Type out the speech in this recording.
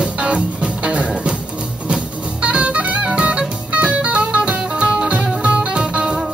(no speech)